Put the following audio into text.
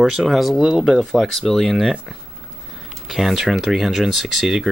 Torso has a little bit of flexibility in it. Can turn 360 degrees.